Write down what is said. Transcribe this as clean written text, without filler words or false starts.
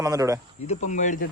വന്നിട്ട് ഇവിടെ? ഇതിപ്പം മേടിച്ചിട്ട്.